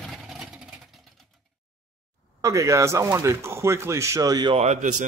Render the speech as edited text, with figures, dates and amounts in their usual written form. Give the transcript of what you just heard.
Okay guys, I wanted to quickly show you all at this